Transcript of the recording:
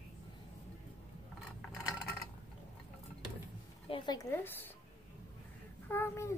Yeah, it's like this. I mean,